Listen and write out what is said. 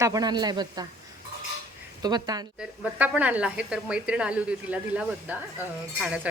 पण आणलाय भत्ता, तो भत्ता तर भत्ता पण आणला आहे. तर मैत्रीण आली होती, तिला दिला भत्ता खाण्यासाठी.